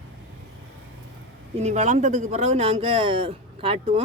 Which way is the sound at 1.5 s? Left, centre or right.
Right.